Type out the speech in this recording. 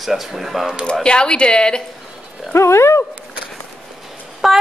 Successfully bombed the live. Yeah, we did. Yeah. Woo-woo! Bye.